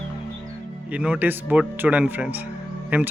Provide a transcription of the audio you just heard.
ఈ notice board చూడండి friends. ఏం.